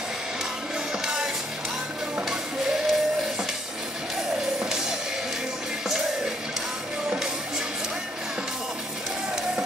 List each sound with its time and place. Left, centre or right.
1.0 s music: centre
4.4 s music: centre